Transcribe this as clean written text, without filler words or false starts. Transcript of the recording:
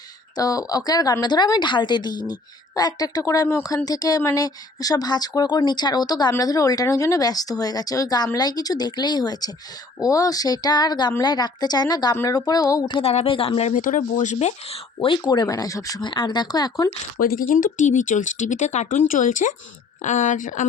তো ওকে আর গামলা ধরে আমি ঢালতে দিইনি। তো একটা একটা করে আমি ওখান থেকে মানে সব ভাঁজ করে করে নিচ্ছি। আর ও তো গামলা ধরে উল্টানোর জন্য ব্যস্ত হয়ে গেছে, ওই গামলায় কিছু দেখলেই হয়েছে, ও সেটা আর গামলায় রাখতে চায় না। গামলার ওপরে ও উঠে দাঁড়াবে, গামলার ভেতরে বসবে, ওই করে বেড়ায় সবসময়। আর দেখো এখন ওইদিকে কিন্তু টিভি চলছে, টিভিতে কার্টুন চলছে। আর আমি।